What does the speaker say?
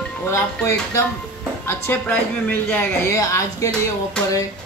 और आपको एकदम अच्छे प्राइस में मिल जाएगा। ये आज के लिए ऑफर है।